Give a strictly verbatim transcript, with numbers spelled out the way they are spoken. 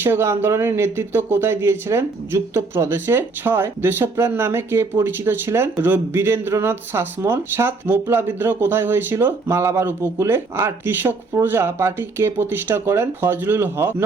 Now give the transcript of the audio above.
কৃষক আন্দোলনের নেতৃত্ব কোথায় দিয়েছিলেন? যুক্তপ্রদেশে। ছয়, দেশপ্রাণ নামে কে পরিচিত ছিলেন? বীরেন্দ্রনাথ শাসমল। সাত, মোপলা বিদ্রোহ কোথায় হয়েছিল? মালাবার উপকূলে। আট, কৃষক প্রজা পার্টি কে প্রতিষ্ঠা করেন? ফজলুল হক।